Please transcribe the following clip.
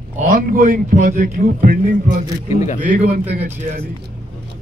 On going ప్రాజెక్టులు, pending ప్రాజెక్టులు వేగవంతంగా చేయాలి.